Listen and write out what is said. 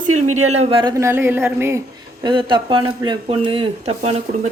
Social மீடியாவில் வர்றதுனால எல்லாருமே ஏதோ தப்பான பொண்ணு, தப்பான குடும்ப.